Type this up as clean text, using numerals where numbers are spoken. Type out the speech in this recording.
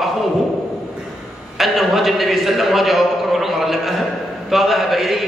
أخوه أنه هجى النبي صلى الله عليه وسلم وهجى أبو بكر وعمر لم أهم، فذهب إليه.